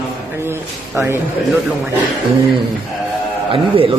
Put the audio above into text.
อันนี้ต่อยลดลงมา อันนี้เวทเรา